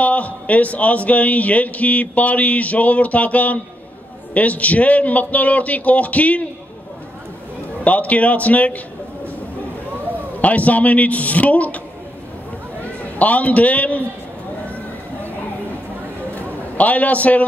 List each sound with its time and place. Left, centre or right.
0.0 s a man's voice: left
7.8 s a man's voice: left
10.4 s a man's voice: left
13.2 s a man's voice: left
16.3 s a sound: left